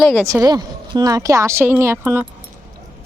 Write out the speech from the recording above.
গেছে রে, না কি আসেইনি এখনো।